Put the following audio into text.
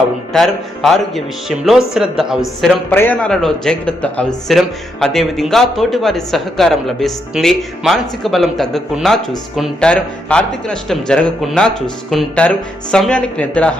ఉంటారు. ఆరోగ్య విషయంలో శ్రద్ధ అవసరం. ప్రయాణాలలో జాగ్రత్త అవసరం. అదేవిధంగా తోటివారి సహకారం లభిస్తుంది. మానసిక బలం తగ్గకుండా చూసుకుంటారు. ఆర్థిక నష్టం జరగకుండా చూసుకుంటారు. సమయానికి నిద్ర.